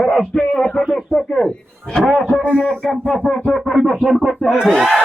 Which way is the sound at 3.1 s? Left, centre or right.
Centre.